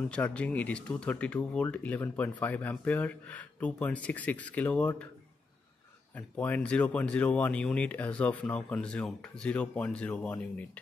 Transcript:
Charging, it is 232 volt, 11.5 ampere, 2.66 kilowatt and 0.01 unit as of now consumed, 0.01 unit.